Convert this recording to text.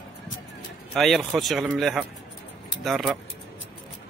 ها هي الخوت شغل مليحة دارة.